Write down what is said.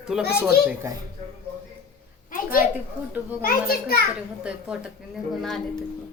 तुला कसं वाटतंय काय? काय ते फोटो बघून मला कसं तरी होतंय पोटात, मी निघून आले तिथून.